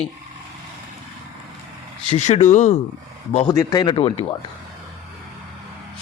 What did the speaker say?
శిష్యుడు బహుదిట్టైనటువంటి వాడు.